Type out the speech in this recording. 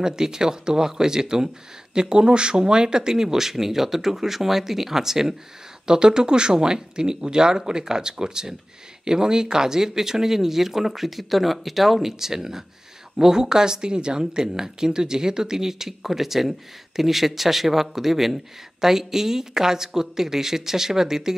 আমরা দেখে হতবাক হয়ে যেতুম যে কোনো সময়টা তিনি বসেনি, যতটুকু সময় তিনি আছেন ততটুকু সময় তিনি উজাড় করে কাজ করছেন এবং এই কাজের পেছনে যে নিজের কোনো কৃতিত্ব নেওয়া এটাও নিচ্ছেন না। বহু কাজ তিনি জানতেন না, কিন্তু যেহেতু তিনি ঠিক করেছেন তিনি স্বেচ্ছাসেবা দেবেন, তাই এই কাজ করতে গেলে, স্বেচ্ছাসেবা দিতে।